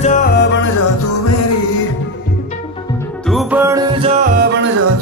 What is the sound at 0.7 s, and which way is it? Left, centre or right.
Music, left.